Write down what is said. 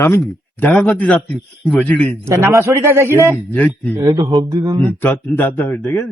আমি দেখা করতে যাচ্ছি বসে। তা নামাজ পড়িতে যাইছি না? একটু হোপ দিতেন না। দাদা দেখে।